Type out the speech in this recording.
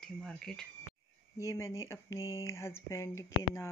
थी मार्केट। ये मैंने अपने हस्बैंड के नाम।